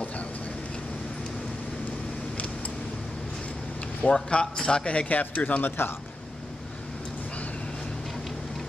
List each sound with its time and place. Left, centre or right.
4.1 s a man's voice: left
5.0 s speech: left
5.6 s speech: left